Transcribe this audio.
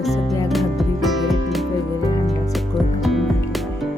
सगळ्या घागरी वगैरे, पीठ वगैरे, हंडा सगळं घासून झालेलं आहे.